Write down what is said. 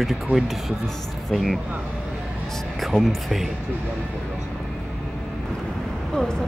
Quid for this thing. It's comfy. Oh, is that